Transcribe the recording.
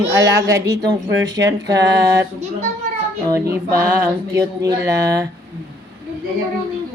Alaga ditong Persian cat. Di ba marami? O, di ba? Ang cute nila. Di ba maraming